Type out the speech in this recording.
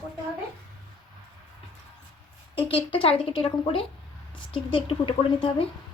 করতে হবে। এই কেকটা চারিদিকে একটু এরকম করে স্টিক দিয়ে একটু ফুটো করে নিতে হবে।